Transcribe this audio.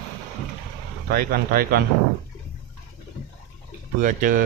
ถอยก่อนถอยก่อน เพื่อเจอ